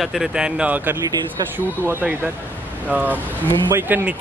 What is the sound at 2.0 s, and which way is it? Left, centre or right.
Speech, right.